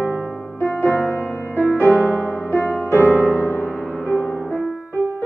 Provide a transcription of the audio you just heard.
(no speech)